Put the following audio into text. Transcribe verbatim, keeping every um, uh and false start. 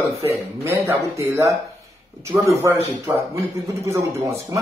Le faire. Mais tu vas me voir chez toi. Vous.